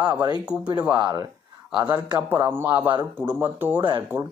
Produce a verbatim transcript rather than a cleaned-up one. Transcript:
அவரை கூப்பிடுவார். அதற்கப்புறம் அவர் குடும்பத்தோட.